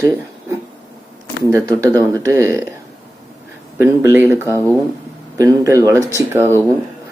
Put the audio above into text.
இந்த திட்டத்தை வந்துட்டு பெண் பிள்ளைகளுக்காகவும் பெண்கள் வளர்ச்சிக்காகவும்.